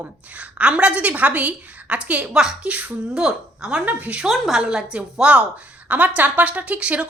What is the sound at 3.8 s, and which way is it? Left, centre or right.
Speech, right.